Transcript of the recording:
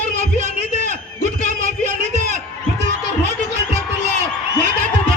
Mafia నీదే, gutka mafia నీదే. ప్రతి ఒక్క రోడ్డు కాంట్రాక్టర్లో యాదాద్రి.